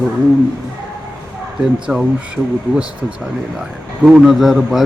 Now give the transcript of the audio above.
होऊन त्यांचं आयुष्य उद्ध्वस्त झालेलं आहे. 2022.